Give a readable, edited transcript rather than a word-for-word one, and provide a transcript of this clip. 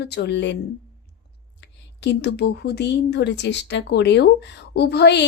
চললেন। কিন্তু বহুদিন ধরে চেষ্টা করেও উভয়ে।